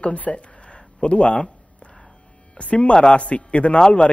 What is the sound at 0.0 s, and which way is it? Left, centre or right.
A man's voice, left.